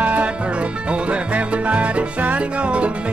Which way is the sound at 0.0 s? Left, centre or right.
Right.